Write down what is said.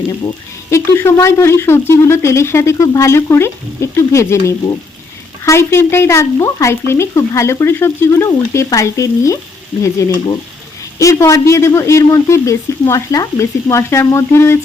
নেব। একটু সময় ধরে সবজিগুলো তেলের সাথে খুব ভালো করে একটু ভেজে নেব। হাই ফ্লেমটাই রাখবো। হাই ফ্লেমে খুব ভালো করে সবজিগুলো উল্টে পাল্টে নিয়ে ভেজে নেব। এরপর দিয়ে দেবো এর মধ্যে বেসিক মশলা। বেসিক মশলার মধ্যে রয়েছে